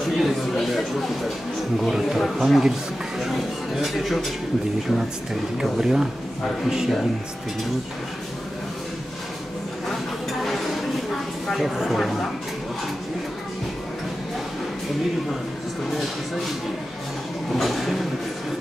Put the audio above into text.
Город Архангельск, 19 декабря 2011 год. Кафе. Он, видимо, заставляет писать людей.